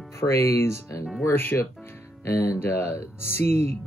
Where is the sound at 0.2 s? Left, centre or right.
Left.